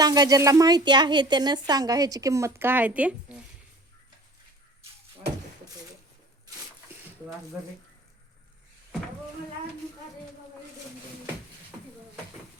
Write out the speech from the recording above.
सांगा, ज्याला माहिती आहे त्यानंच सांगा ह्याची किंमत काय आहे ते.